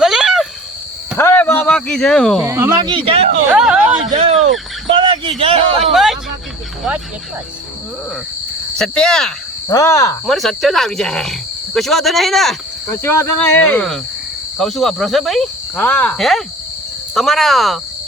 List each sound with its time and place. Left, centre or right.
0.0 s a sound: centre
1.1 s speech: centre
2.5 s speech: centre
3.5 s speech: centre
4.0 s speech: right
5.4 s speech: centre
5.8 s speech: centre
8.8 s speech: centre